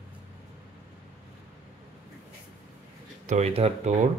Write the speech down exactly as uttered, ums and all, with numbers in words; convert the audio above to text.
तो इधर डोर।